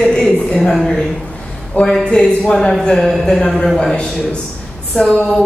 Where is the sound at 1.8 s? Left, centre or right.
Centre.